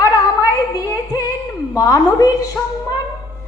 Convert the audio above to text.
আর আমায় দিয়েছেন মানবীর সম্মান।